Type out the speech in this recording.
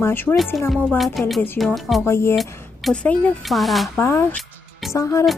مشهور سینما و تلویزیون آقای حسین فرح‌بخش، سحر.